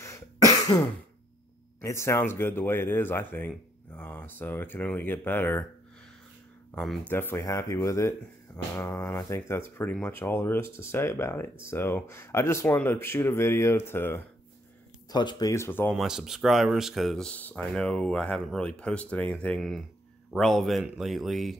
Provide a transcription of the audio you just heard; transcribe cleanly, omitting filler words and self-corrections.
It sounds good the way it is, I think. So it can only get better. I'm definitely happy with it. And I think that's pretty much all there is to say about it. So I just wanted to shoot a video to touch base with all my subscribers, because I know I haven't really posted anything relevant lately.